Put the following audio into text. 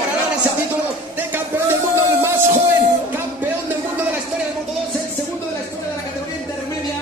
Ganar ese título de campeón del mundo, el más joven campeón del mundo de la historia de Moto 2, el segundo de la historia de la categoría intermedia.